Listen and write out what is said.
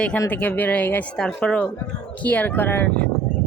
এখান থেকে বের হয়ে গেছি, তারপরও কি আর করার।